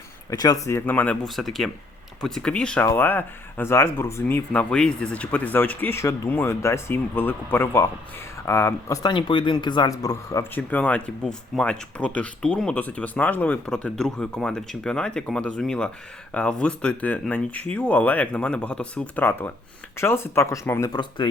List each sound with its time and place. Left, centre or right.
0.3 s speech: centre